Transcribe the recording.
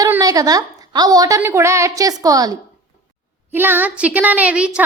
ఉన్నాయి కదా, ఆ వాటర్ని కూడా యాడ్ చేసుకోవాలి. ఇలా చికెన్ అనేది.